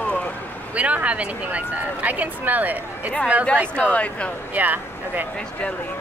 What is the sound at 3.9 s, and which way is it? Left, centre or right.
Speech, left.